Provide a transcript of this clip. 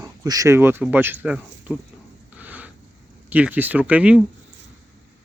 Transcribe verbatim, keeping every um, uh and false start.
Кущеві, от ви бачите, тут кількість рукавів.